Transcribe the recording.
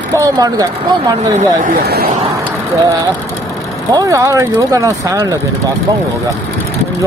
بہوں من گئے، بہوں من گئے انجوائے بھی ہے۔ تے ہن یار یوں کرنا سین لگے نے، بس بہوں ہو گیا۔